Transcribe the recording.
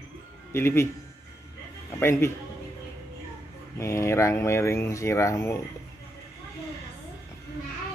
Pilih, Bi. Apain, Bi? Merang-mering sirahmu.